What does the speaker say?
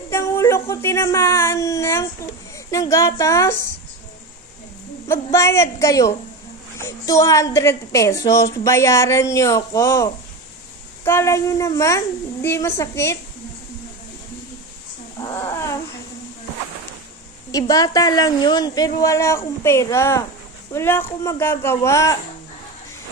Ang ulo ko tinamaan ng gatas. Magbayad kayo. 200 pesos. Bayaran niyo ako. Kala niyo naman, di masakit. Ah. Ibata lang yun, pero wala akong pera. Wala akong magagawa.